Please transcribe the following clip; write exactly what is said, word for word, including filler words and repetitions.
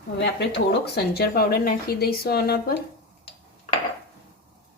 હવે આપણે થોડોક સંચર પાવડર નાખી દઈશું આના પર.